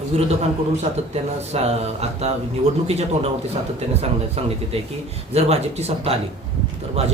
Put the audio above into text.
विरोधकांकडून सातत्यानं आता निवडणुकीच्या तोंडावरती सातत्यानं सांगण्यात येत आहे की जर भाजपची सत्ता आली तर भाजप.